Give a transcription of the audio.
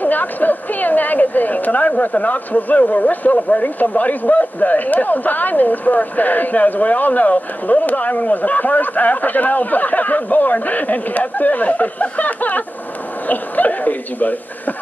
Knoxville's PM Magazine. Tonight we're at the Knoxville Zoo where we're celebrating somebody's birthday. Little Diamond's birthday. Now, as we all know, Little Diamond was the first African elephant ever born in captivity. Hated you, buddy.